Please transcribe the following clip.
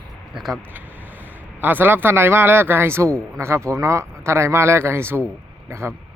นะครับ สำหรับท่านใดมาแล้วก็ให้สู้นะครับ ผมเนาะท่านใดมาแล้วก็ให้สู้นะครับ